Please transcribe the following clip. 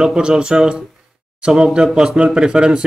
Developers also have some of their personal preferences.